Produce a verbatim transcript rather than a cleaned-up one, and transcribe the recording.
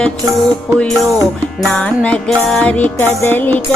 చూపులో నాన్నగారి కదలిక.